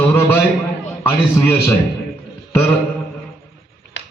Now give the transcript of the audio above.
सौरभ आहे आणि सुयश आहे. तर.